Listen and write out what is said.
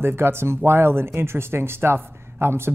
They've got some wild and interesting stuff, some